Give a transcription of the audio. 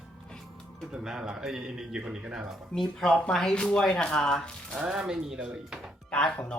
แต่น่ารักไอ้นี่คนนี้ก็น่ารักว่ะ มี prop มาให้ด้วยนะคะ ไม่มีเลย การ์ดของน้อง